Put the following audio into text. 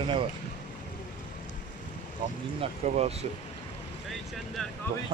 Ne var? Hamdi'nin akrabası. Çay içenler, kahve.